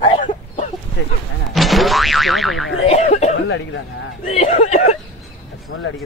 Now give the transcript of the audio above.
சரி சரி, smell அடிக்குதாங்க, smell அடிக்குது.